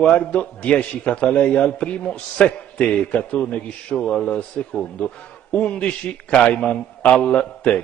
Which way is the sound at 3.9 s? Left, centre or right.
Centre.